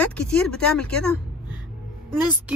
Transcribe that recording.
كتير بتعمل كده. ناس.